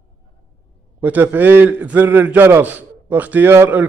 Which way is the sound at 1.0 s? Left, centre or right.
Right.